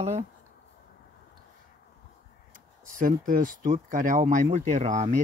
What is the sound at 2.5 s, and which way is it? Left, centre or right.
Speech, right.